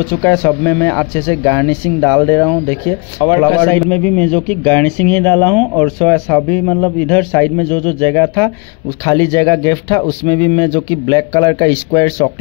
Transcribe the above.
हो चुका है, सब में मैं अच्छे से गार्निशिंग डाल दे रहा हूँ। देखिए फ्लावर साइड में भी मैं जो कि गार्निशिंग ही डाला हूँ। और सभी मतलब इधर साइड में जो जो जगह था उस खाली जगह गिफ्ट था उसमें भी मैं जो कि ब्लैक कलर का स्क्वायर।